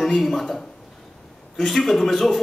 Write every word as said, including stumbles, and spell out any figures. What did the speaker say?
În inima ta. Când știu că Dumnezeu a